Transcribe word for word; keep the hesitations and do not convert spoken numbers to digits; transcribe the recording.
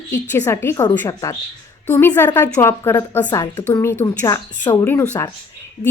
इच्छेसाठी करू शकतात. तुम्ही जर का जॉब करत असाल तर तुम्ही तुमच्या सवडीनुसार.